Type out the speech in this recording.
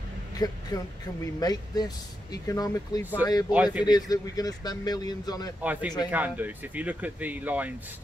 Can we make this economically viable if it is that we're going to spend millions on it? I think we can do. So if you look at the line